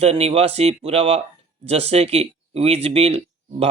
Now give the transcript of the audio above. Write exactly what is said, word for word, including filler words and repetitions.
निवासी पुरावा जसे की वीज बिल.